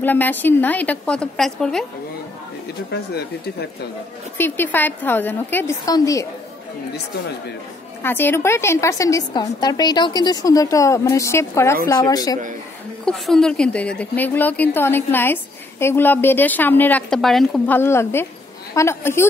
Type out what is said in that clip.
এগুলো মেশিন না, এটা কত প্রাইস পড়বে? এবং এটার প্রাইস 55,000। 55,000, ওকে, ডিসকাউন্ট দিয়ে? ডিসকাউন্ট আসবে। আচ্ছা, এর উপরে 10% ডিসকাউন্ট। তারপরে এটাও কিন্তু সুন্দর একটা মানে শেপ করা, ফ্লাওয়ার শেপ, খুব সুন্দর কিন্তু। এই যে দেখুন, এগুলোও কিন্তু অনেক নাইস। এগুলো বেডের সামনে রাখতে পারেন, খুব ভালো লাগবে। মানে হিউজ।